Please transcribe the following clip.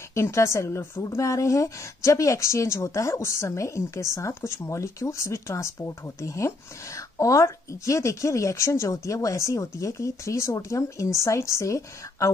Intracellular fluid में आ रहे हैं। जब ये एक्सचेंज होता है उस समय इनके साथ कुछ मॉलिक्यूल्स भी ट्रांसपोर्ट होते हैं। और ये देखिए रिएक्शन जो होती है वो ऐसी होती है कि 3 सोडियम इनसाइड से।